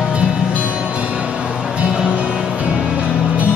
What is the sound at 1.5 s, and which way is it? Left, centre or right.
Music, centre.